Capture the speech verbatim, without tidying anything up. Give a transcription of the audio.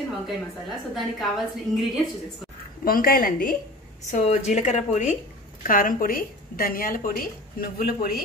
వంకాయ మసాలా. సో దానికి కావాల్సిన ఇంగ్రీడియంట్స్ చూసేసుకో. వంకాయలండి. సో జీలకర్ర పొడి, కారం పొడి, ధనియాల పొడి, నువ్వుల పొడి.